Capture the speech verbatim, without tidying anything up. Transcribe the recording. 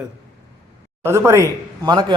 తదుపరి మనకి.